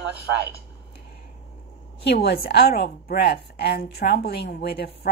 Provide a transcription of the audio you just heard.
With fright. He was out of breath and trembling with fright.